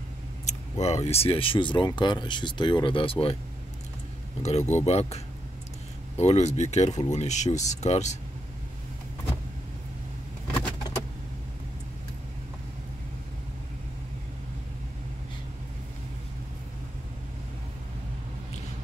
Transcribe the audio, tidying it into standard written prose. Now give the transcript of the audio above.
Wow, you see, I choose wrong car. I choose Toyota, that's why. I gotta go back. Always be careful when you choose cars.